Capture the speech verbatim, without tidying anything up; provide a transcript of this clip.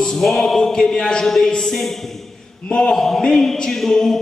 Rogo que me ajudeis sempre, mormente no